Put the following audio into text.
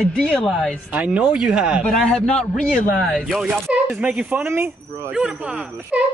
Idealized. I know you have. But I have not realized. Yo, you all is making fun of me? Bro, I can't believe this.